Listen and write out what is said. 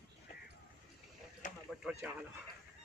میں بٹھل چا لواں۔